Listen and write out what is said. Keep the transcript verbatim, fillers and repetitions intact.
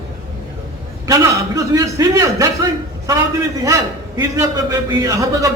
কেন? Because we are senior, that's why Salahuddin is here. He is আহ্বায়ক।